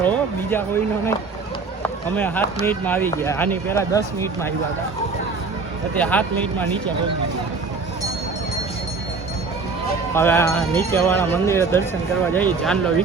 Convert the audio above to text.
બીજા કોઈનો નહીં. અમે 7 મિનિટમાં આવી ગયા. આની પહેલાં 10 મિનિટમાં આવ્યા હતા, અત્યારે 7 મિનિટમાં નીચે પહોંચી ગયા. હવે આ નીચેવાળા મંદિરે દર્શન કરવા જઈએ. જાનલો.